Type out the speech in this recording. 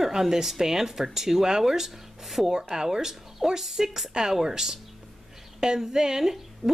On this band for 2 hours, 4 hours, or 6 hours. And then